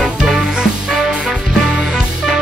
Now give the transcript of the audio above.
Goes.